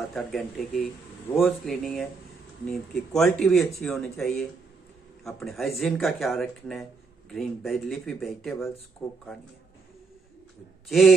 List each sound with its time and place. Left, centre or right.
0.0 s speech: centre
10.9 s speech: centre